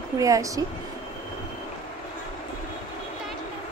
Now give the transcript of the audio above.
ঘুরে আসি।